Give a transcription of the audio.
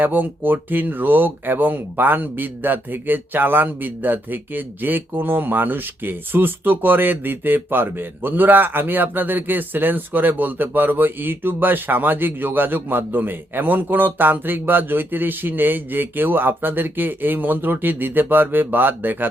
এবং কঠিন রোগ এবং বান বিদ্যা থেকে, চালান বিদ্যা থেকে যে কোনো মানুষকে সুস্থ করে দিতে পারবেন। বন্ধুরা, আমি আপনাদেরকে চ্যালেঞ্জ করে বলতে পারবো, ইউটিউব বা সামাজিক যোগাযোগ মাধ্যমে এমন কোনো তান্ত্রিক বা জ্যোতিষী নেই যে কেউ আপনাদেরকে এই মন্ত্রটি দিতে পারবে বা দেখাতে।